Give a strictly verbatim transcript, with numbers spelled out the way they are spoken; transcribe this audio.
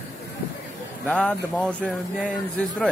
Nad morzem Międzyzdrojami.